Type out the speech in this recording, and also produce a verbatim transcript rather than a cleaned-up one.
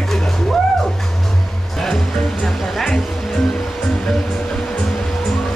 Naar Parijs.